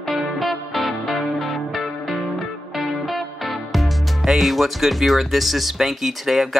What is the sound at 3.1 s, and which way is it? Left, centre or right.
Speech, centre.